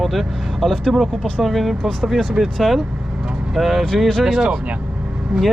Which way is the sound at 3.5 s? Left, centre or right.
Centre.